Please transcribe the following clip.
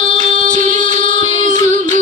ചുരുക്കത്ത.